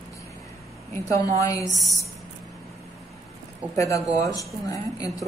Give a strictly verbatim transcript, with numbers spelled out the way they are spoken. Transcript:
Então, nós, o pedagógico, né, entrou.